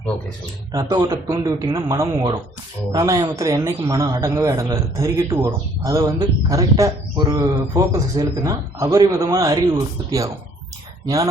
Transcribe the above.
Okay சாமி. ரத்த ஓட்டத்தை தூண்டி விட்டிங்கன்னா மனமும் ஓடும். பிராணாயாமத்தில் என்றைக்கும் மனம் அடங்கவே அடங்காது, தறிக்கிட்டு ஓடும். அதை வந்து கரெக்டாக ஒரு ஃபோக்கஸை செலுத்தினா அபரிமிதமான அறிவு உற்பத்தி ஆகும். ஞான.